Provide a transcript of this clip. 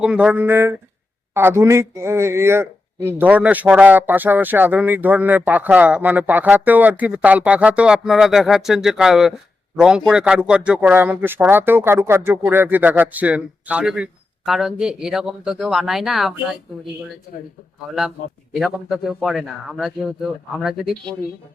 ধরনের আধুনিক ধরনের সরা, পাশাপাশি আধুনিক ধরনের পাখা, মানে পাখাতেও আর কি, তাল পাখাতেও আপনারা দেখাচ্ছেন যে রং করে কারুকার্য করা, এমনকি সরাতেও কারুকার্য করে আর কি দেখাচ্ছেন। কারণ যে এরকম তো কেউ বানায় না, আমরা তৈরি করেছি, ভাবলাম এরকম তো কেউ করে না, আমরা যদি করি।